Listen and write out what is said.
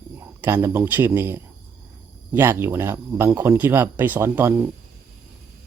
การดำรงชีพนี่ ยากอยู่นะครับ บางคนคิดว่าไปสอนตอน